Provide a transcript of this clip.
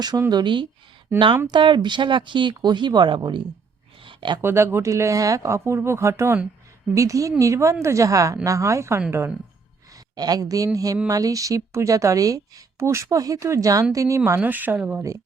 সুন্দরী, নাম তার বিশালাক্ষী কহি বরাবরই। একদা ঘটিল এক অপূর্ব ঘটন, বিধির নির্বন্ধ যাহা না হয় খণ্ডন। একদিন হেমমালী শিব পূজা তরে, পুষ্পহেতু যান তিনি মানস সরোবরে।